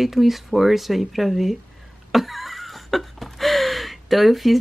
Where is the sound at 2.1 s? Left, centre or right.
Centre.